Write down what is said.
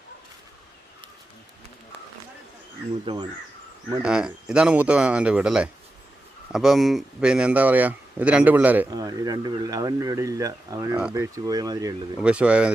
മൂത്ത മോൻ. ഇതാണ് മൂത്ത മോന്റെ വീടല്ലേ? അപ്പം പിന്നെ എന്താ പറയുക, ഇത് രണ്ട് പിള്ളേർ. ആ, ഈ രണ്ട് പിള്ളേർ. അവൻ ഇവിടെ ഇല്ല, അവനെ ഉപേക്ഷിച്ച് പോയ മാതിരിയുള്ളത്. ഉപേക്ഷിച്ച് പോയ.